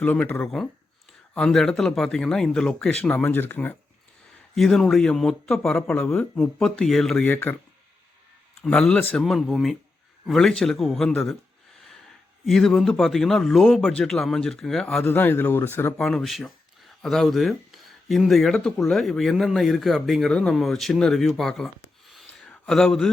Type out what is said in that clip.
Kilometre இருக்கும். அந்த இடத்துல பார்த்திங்கன்னா இந்த லொக்கேஷன் அமைஞ்சிருக்குங்க. இதனுடைய மொத்த பரப்பளவு 37.5 ஏக்கர். நல்ல செம்மண் பூமி, விளைச்சலுக்கு உகந்தது. இது வந்து பார்த்திங்கன்னா லோ பட்ஜெட்டில் அமைஞ்சிருக்குங்க. அதுதான் இதில் ஒரு சிறப்பான விஷயம். அதாவது இந்த இடத்துக்குள்ளே இப்போ என்னென்ன இருக்குது அப்படிங்கிறத நம்ம ஒரு சின்ன ரிவ்யூ பார்க்கலாம். அதாவது.